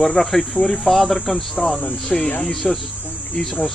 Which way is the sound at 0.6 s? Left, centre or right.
Centre.